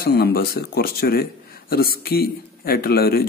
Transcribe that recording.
numbers കുറച്ചൊരു risky ആയിട്ടുള്ള ഒരു